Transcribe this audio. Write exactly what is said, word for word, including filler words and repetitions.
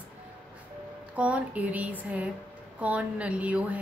कौन एरीज है, कौन लियो है।